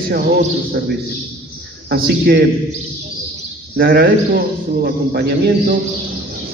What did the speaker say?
Otro servicio. Así que le agradezco su acompañamiento.